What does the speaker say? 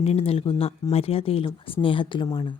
പെണ്ണിന് നൽകുന്ന മര്യാദയിലും സ്നേഹത്തിലുമാണ്.